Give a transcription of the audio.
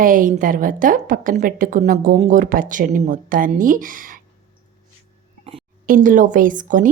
అయిన తర్వాత పక్కన పెట్టుకున్న గోంగూర పచ్చడిని మొత్తాన్ని ఇందులో వేసుకొని.